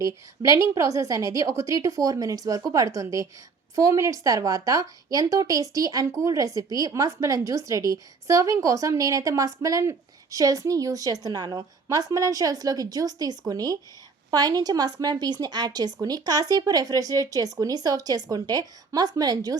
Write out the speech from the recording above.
Blending process అనేది ఒక 3 to 4 minutes వరకు పడుతుంది. 4 మినిట్స్ తర్వాత ఎంతో tasty and cool recipe musk melon juice ready. Serving కోసం నేనైతే మస్క్ మెలన్ షెల్స్ని యూజ్ చేస్తున్నాను. మస్క్ మెలన్ షెల్స్లోకి జ్యూస్ తీసుకుని పైనుంచి మస్క్ మెలన్ పీస్ని యాడ్ చేసుకుని కాసేపు రెఫ్రిజిరేట్ చేసుకుని సర్వ్ చేసుకుంటే Musk melon juice.